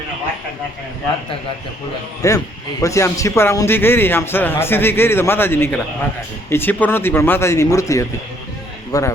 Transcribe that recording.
વાર્તા ગાતા ફૂલે. એમ પછી આમ છીપર આમ ઊંધી કરી, આમ સીધી કરી તો માતાજી નીકળ્યા. માતાજી. એ છીપર નહોતી પણ માતાજીની મૂર્તિ હતી. બરાબર.